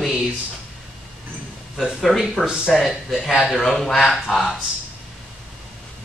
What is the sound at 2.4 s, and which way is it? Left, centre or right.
Speech, centre.